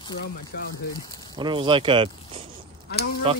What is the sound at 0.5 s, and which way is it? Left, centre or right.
Speech, left.